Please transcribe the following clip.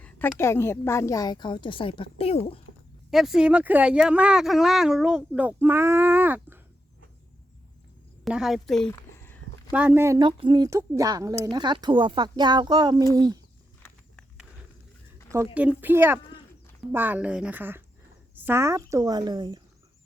ถ้าแกงเห็ดบ้านยายเขาจะใส่ผักติ้ว FC มะเขือเยอะมากข้างล่างลูกดกมาก นะคะ FC บ้านแม่นกมีทุกอย่างเลยนะคะ ถั่วฝักยาวก็มี ของกินเพียบ บ้านเลยนะคะ สามตัวเลย